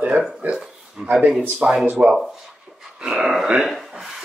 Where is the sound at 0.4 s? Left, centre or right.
Right.